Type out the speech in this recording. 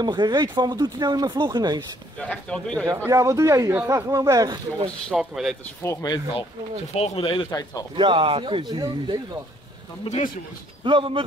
Helemaal geen reet van, wat doet hij nou in mijn vlog ineens? Ja, echt, wat doe je nou? Ja, wat doe jij hier? Ga gewoon weg. Jongens, ze stalken mij de hele tijd, ze volgen me de hele tijd al. Ze volgen me de hele tijd al. Ja, crazy. De hele dag. Laat me met rust, jongens. Laat me met